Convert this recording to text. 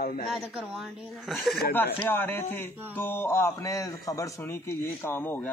मैं तो ਘਰੋਂ ਆਣ। घर से आ रहे थे तो आपने खबर सुनी कि ये काम हो गया।